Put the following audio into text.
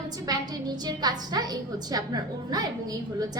হচ্ছে প্যান্টের নিচের কাজটা, এই হচ্ছে আপনার ওড়না এবং এই হলো।